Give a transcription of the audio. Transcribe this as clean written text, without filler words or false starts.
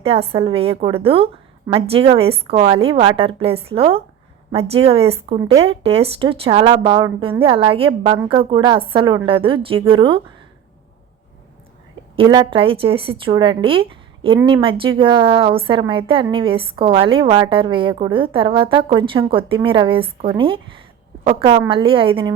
అస్సలు వేయకూడదు, మజ్జిగ వేసుకోవాలి. వాటర్ ప్లేస్లో మజ్జిగ వేసుకుంటే టేస్ట్ చాలా బాగుంటుంది. అలాగే బంక కూడా అస్సలు ఉండదు, జిగురు. ఇలా ట్రై చేసి చూడండి. ఎన్ని మజ్జిగ అవసరమైతే అన్నీ వేసుకోవాలి, వాటర్ వేయకూడదు. తర్వాత కొంచెం కొత్తిమీర వేసుకొని ఒక మళ్ళీ 5 నిమిషాలు.